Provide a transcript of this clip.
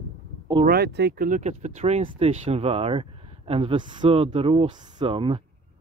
Alright, take a look at the train station there and the Söderåsen.